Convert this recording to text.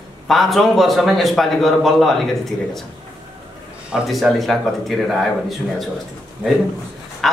पाँचौँ वर्षमा यसपालि गएर बल्ल अलिकति तिरेका छन्, 38-40 लाख कति तिरेर आयो भन्ने सुनेको छु अस्ति, होइन?